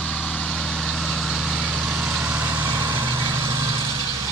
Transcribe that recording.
(no speech)